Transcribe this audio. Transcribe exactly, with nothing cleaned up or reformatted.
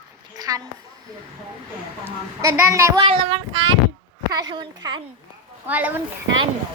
คัน แต่ด้านในว่าแล้วมันคันว่าแล้วมันคันว่าแล้วมันคัน